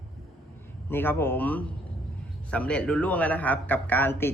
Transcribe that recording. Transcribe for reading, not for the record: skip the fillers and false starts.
นี่ครับผม สำเร็จลุล่วงแล้วนะครับ กับการติด